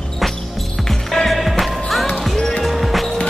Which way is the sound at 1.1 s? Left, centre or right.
Centre.